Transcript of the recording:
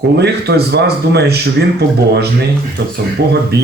Коли хтось з вас думає, що він побожний, тобто богобійний,